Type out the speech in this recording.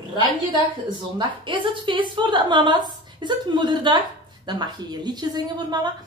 Oranjedag, zondag, is het feest voor de mama's. Is het moederdag? Dan mag je je liedje zingen voor mama.